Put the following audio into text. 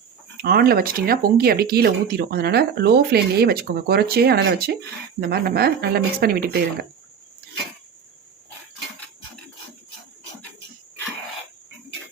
ஆனில் வச்சிட்டிங்கன்னா பொங்கி அப்படியே கீழே ஊற்றிடும். அதனால் லோ ஃப்ளேம்லேயே வச்சுக்கோங்க. குறைச்சே அனலை வச்சு இந்த மாதிரி நம்ம நல்லா மிக்ஸ் பண்ணி விட்டுக்கிட்டே இருங்க.